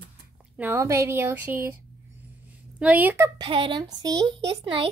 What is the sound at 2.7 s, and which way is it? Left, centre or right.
Speech, centre.